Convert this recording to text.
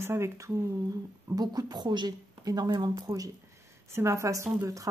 Ça avec beaucoup de projets, énormément de projets. C'est ma façon de travailler.